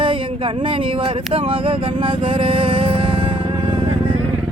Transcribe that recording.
என் கண்ணனி வருத்தமாக கண்ணசர.